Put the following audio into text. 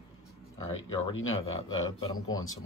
All right, you already know that though, but I'm going somewhere.